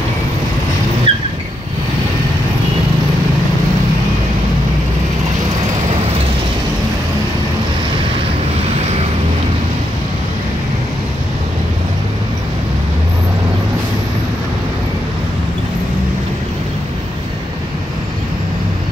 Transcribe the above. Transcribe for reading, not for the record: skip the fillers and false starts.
(no speech)